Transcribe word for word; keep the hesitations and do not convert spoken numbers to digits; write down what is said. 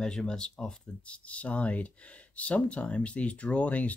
Measurements off the side. Sometimes these drawings